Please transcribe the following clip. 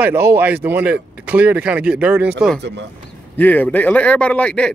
Like the old ice, the one that clear to kind of get dirty and stuff. Yeah, but everybody like that.